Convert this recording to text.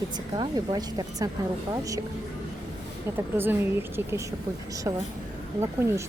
Цікаві, бачите, акцентний рукавчик. Я так розумію, їх тільки що повішали. Лаконічно.